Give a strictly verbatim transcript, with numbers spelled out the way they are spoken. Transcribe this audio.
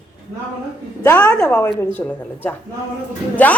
যা যা, বাবাই বেরিয়ে চলে গেল, যা যা।